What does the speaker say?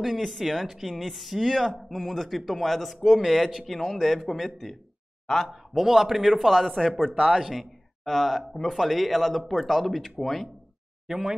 Iniciante que inicia no mundo das criptomoedas comete, que não deve cometer. Tá? Vamos lá primeiro falar dessa reportagem. Como eu falei, ela é do portal do Bitcoin. Tem uma